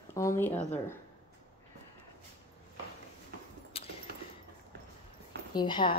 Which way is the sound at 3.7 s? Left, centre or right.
Centre.